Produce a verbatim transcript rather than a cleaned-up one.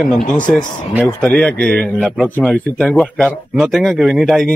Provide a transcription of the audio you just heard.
Entonces me gustaría que en la próxima visita en Huáscar no tenga que venir alguien.